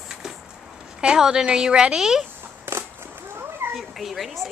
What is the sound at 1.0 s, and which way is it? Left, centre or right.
A woman's voice, centre.